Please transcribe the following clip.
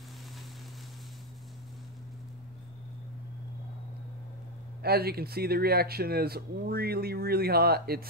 As you can see, the reaction is really, really hot. It's